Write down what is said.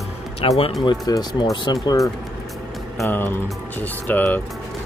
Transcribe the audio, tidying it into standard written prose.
I went with this more simpler, just